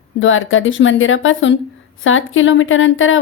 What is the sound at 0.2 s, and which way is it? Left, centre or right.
A woman's voice, left.